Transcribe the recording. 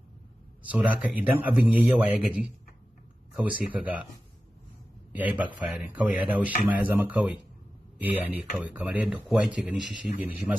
Saboda haka idan abin yayi yawa ya gaji, kawai sai ka ga yayi backfiring, kawai ya dawo shi ma ya zama kawai eya ne kawai, kamar yadda kowa yake ganin shi shege ne shi ma.